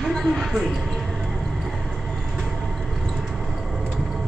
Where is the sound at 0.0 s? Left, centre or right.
Centre.